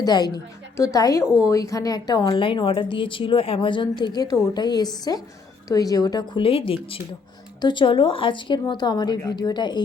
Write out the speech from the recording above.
দেয়নি। তো তাই ও ওইখানে একটা অনলাইন অর্ডার দিয়েছিল অ্যামাজন থেকে, তো ওটাই এসছে। তো এই যে ওটা খুলেই দেখছিল। তো চলো আজকের মতো আমার এই ভিডিওটা এই।